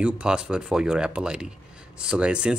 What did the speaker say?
New password for your Apple ID. So guys, since